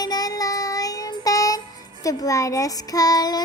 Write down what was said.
I lie in bed, the brightest color.